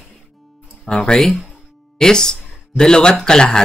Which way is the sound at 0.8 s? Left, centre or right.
Centre.